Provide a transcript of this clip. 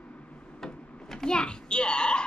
Yeah. Yeah.